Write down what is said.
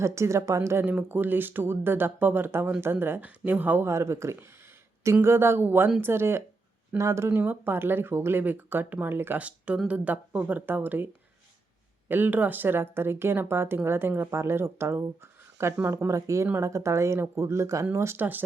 ಹಚ್ಚಿದ್ರಪ್ಪ ಅಂದ್ರೆ ನಿಮಗೆ ಕೂದಲು ಇಷ್ಟು ಉದ್ದ ದಪ್ಪ ಬರ್ತಾವಂತಂದ್ರೆ ನೀವು ಹೌಹಾರ್ಬೇಕು ರೀ. ತಿಂಗ್ಳದಾಗ ಒಂದು ಸರಿನಾದರೂ ನೀವು ಪಾರ್ಲರಿಗೆ ಹೋಗಲೇಬೇಕು ಕಟ್ ಮಾಡ್ಲಿಕ್ಕೆ, ಅಷ್ಟೊಂದು ದಪ್ಪ ಬರ್ತಾವೆ ರೀ. ಎಲ್ಲರೂ ಆಶ್ಚರ್ಯ ಆಗ್ತಾರೆ, ಈಕೇನಪ್ಪ ತಿಂಗಳ ತಿಂಗಳ ಪಾರ್ಲರ್ ಹೋಗ್ತಾಳು, ಕಟ್ ಮಾಡ್ಕೊಂಬರಕ್ಕೆ ಏನು ಮಾಡಕತ್ತಾಳೆ ಏನೋ ಕೂದ್ಲಕ್ಕೆ ಅನ್ನುವಷ್ಟು ಆಶ್ಚರ್ಯ.